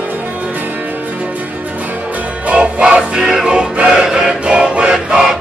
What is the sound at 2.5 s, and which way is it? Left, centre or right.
Music, centre.